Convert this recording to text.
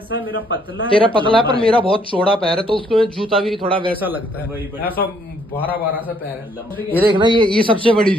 मेरा पतला है, तेरा पतला है पर मेरा बहुत चौड़ा पैर है, तो उसको जूता भी थोड़ा वैसा लगता है, ऐसा बारह बारह सा पैर है। ये देखना, ये सबसे बड़ी।